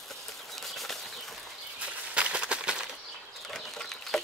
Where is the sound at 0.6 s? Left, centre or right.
Centre.